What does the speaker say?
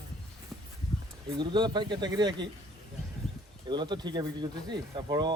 এই গরুগুলো প্রায় ক্যাটাগরি একই, এগুলো তো ঠিক বিক্রি করতেছি। তারপরও।